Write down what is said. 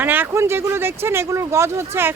মানে এখন যেগুলো দেখছেন এগুলোর গজ হচ্ছে।